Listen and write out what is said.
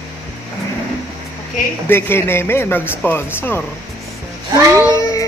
Okay? Beke neme mag-sponsor.